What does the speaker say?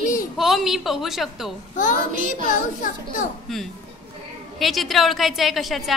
हो, मी पोहू शकतो. हो, मी पोहू शकतो. हे चित्र ओळखायचं आहे कशाचं?